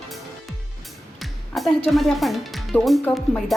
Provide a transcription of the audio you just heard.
आता ह्याच्यामध्ये आपण 2 कप मैदा.